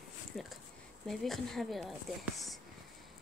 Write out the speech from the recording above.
Look, maybe you can have it like this.